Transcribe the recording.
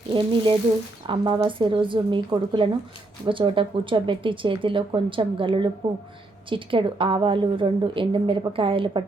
ఏమీ లేదు, అమావాస్య రోజు మీ కొడుకులను ఒకచోట కూర్చోబెట్టి చేతిలో కొంచెం గల్లుప్పు, చిటికెడు ఆవాలు, 2 ఎండుమిరపకాయలు.